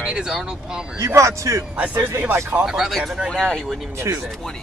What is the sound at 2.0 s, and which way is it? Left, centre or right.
Speech, right.